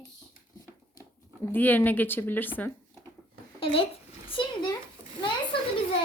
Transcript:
Diğerine geçebilirsin. Evet. Şimdi Melisa da bize.